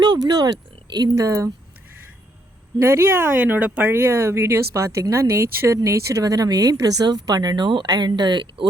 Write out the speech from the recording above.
இவ்வளோ இந்த நிறையா என்னோடய பழைய வீடியோஸ் பார்த்திங்கன்னா நேச்சர் வந்து நம்ம ஏன் ப்ரிசர்வ் பண்ணணும் அண்டு.